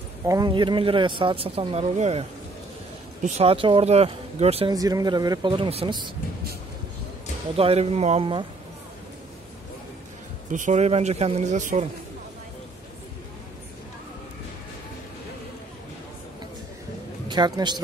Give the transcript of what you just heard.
10-20 liraya saat satanlar oluyor ya. Bu saati orada görseniz 20 lira verip alır mısınız? O da ayrı bir muamma. Bu soruyu bence kendinize sorun. Kertneş.